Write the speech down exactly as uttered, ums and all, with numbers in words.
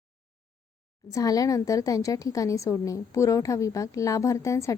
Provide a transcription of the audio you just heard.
झाल्यानंतर त्यांच्या ठिकाणी सोडणे. पुरवठा विभाग लाभार्थ्यांसाठी.